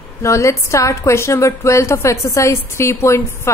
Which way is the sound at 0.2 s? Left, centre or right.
Left.